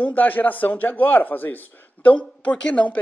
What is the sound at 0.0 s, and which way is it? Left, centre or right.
Speech, left.